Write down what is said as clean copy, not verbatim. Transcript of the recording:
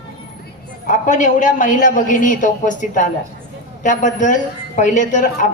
आपण एवढ्या महिला भगिनी इथं उपस्थित आल्या, त्याबद्दल पहिले तर.